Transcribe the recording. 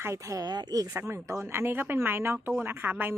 ไผ่แท้อีกสักหนึ่งต้น อันนี้ก็เป็นไม้นอกตู้นะคะใบ